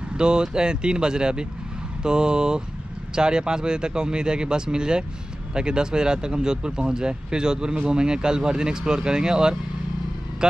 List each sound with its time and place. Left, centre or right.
0.2 s speech: centre